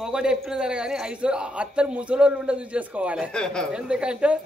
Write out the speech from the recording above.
ఒకటి ఎట్లున్నా సరే కానీ అత్తలు ముసలోళ్ళు ఉండదు చేసుకోవాలి. ఎందుకంటే.